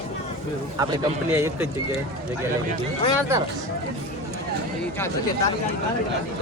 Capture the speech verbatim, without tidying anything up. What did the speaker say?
આપણી કંપનીએ એક જ જગ્યાએ જગ્યા લઈ લીધી.